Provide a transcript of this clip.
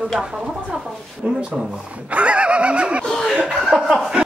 여기 아까 화장실 갔다 오셨는데. 똥냄새 나는 것 같은데?